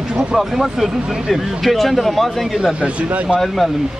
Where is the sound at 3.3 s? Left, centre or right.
Right.